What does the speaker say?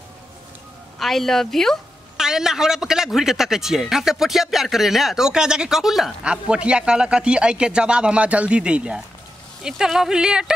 I love you. आए ना हमरा पर केला घुर के तकै छियै? अहाँ से पोठिया प्यार करे ने तो ओकरा जाके कहू ना। आ पोठिया कहलक कथी एहि के जवाब हमरा जल्दी दै ले। ई त लव लेटर।